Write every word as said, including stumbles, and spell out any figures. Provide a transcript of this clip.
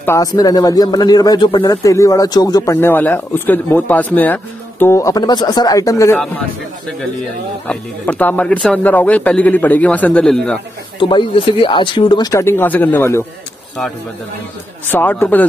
पास में रहने वाली है, मतलब नियर बाय जो पड़ने वाला है तेलीवाड़ा चौक जो पड़ने वाला है उसके बहुत पास में है। तो अपने पास सर आइटम क्या मार्केट से गली आई है, पहली गली। प्रताप मार्केट से अंदर आओगे पहली गली पड़ेगी, वहां से अंदर ले लेना। तो भाई जैसे कि आज की वीडियो में स्टार्टिंग कहाँ से करने वाले हो? साठ रुपए दर्जन से। साठ रुपए।